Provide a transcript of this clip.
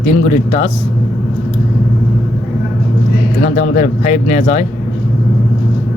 3 গুটির টাচ, এখান থেকে আমাদের 5 নেওয়া যায়।